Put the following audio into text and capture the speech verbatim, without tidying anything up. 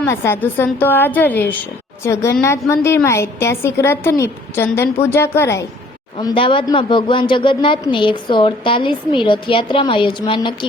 સાધુ સંતો હાજર રહેશે. જગન્નાથ મંદિરમાં ઐતિહાસિક રથની ચંદન પૂજા કરાઈ. અમદાવાદમાં ભગવાન જગન્નાથની એકસો અડતાલીસમી રથયાત્રામાં યજમાન નક્કી.